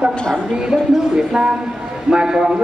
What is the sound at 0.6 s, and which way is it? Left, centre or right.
A man's voice, centre.